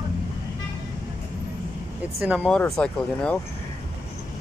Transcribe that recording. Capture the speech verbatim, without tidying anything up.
It's in a motorcycle, you know.